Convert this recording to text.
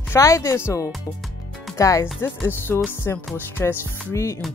Try this, oh. Guys, this is so simple, stress-free.